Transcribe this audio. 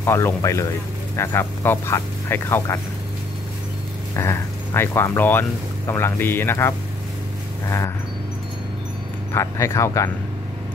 ก็ลงไปเลยนะครับก็ผัดให้เข้ากัน ให้ความร้อนกำลังดีนะครับ ผัดให้เข้ากัน